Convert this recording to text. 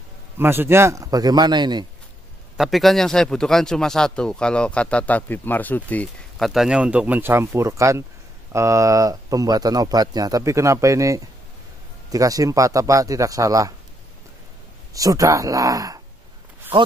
Maksudnya bagaimana ini? Tapi kan yang saya butuhkan cuma satu. Kalau kata Tabib Marsudi, katanya untuk mencampurkan pembuatan obatnya. Tapi kenapa ini dikasih empat? Apa tidak salah? Sudahlah. Kau